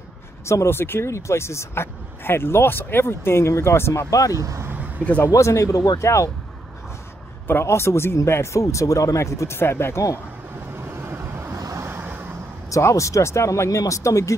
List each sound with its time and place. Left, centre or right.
0.5 s speech: left
4.1 s speech: left
4.4 s speech: right
5.3 s speech: left
7.6 s speech: left
9.6 s speech: left
11.0 s vehicle: right
11.5 s vehicle: right
12.6 s speech: left
13.7 s speech: left